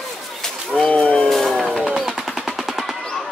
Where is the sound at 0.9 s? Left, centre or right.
Left.